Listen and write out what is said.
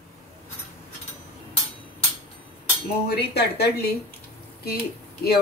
मोहरी तडतडली की.